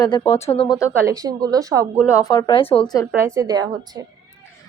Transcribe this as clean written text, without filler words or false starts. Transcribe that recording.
আপনাদের পছন্দ মতো কালেকশনগুলো সবগুলো offer price, wholesale প্রাইসে দেওয়া হচ্ছে।